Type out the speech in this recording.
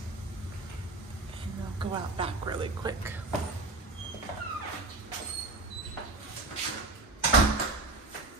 And I'll go out back really quick.